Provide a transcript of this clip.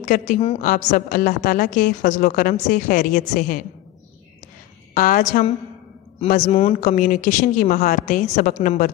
करती हूँ आप सब अल्लाह ताला के फ़ज़ल करम से खैरियत से हैं। आज हम मज़मून कम्युनिकेशन की महारतें सबक नंबर।